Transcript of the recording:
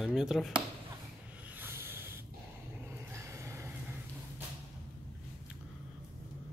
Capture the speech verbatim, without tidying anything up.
Метров.